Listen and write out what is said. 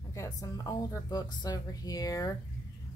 I've got some older books over here.